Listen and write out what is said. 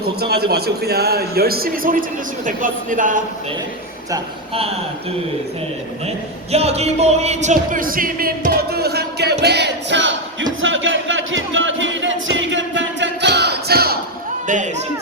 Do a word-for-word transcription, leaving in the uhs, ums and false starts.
걱정하지 마시고 그냥 열심히 소리 지르시면 될 것 같습니다. 네. 자, 하나, 둘, 셋, 넷. 여기 모인 촛불 시민 모두 함께 외쳐! 윤석열과 김건희는 지금 당장 꺼져! 네.